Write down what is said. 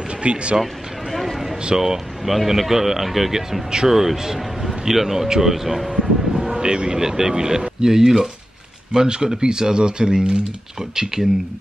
Pizza. So man's gonna go and go get some churros. You don't know what churros are. They be lit, they be lit. Yeah, you lot. Man just got the pizza as I was telling you. It's got chicken.